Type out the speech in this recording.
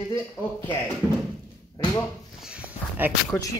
Ok, arrivo. Eccoci.